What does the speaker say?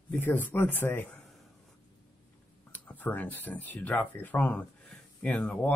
Because let's say, for instance, you drop your phone in the water.